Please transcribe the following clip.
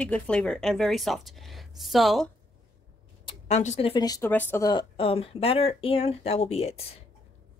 Good flavor and very soft. So I'm just going to finish the rest of the batter and that will be it.